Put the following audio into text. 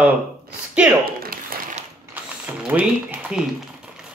Skittles Sweet Heat.